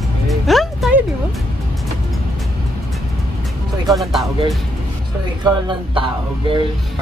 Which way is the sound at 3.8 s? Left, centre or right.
Centre.